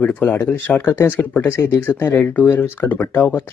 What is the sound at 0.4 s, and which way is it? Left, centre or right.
Speech, left.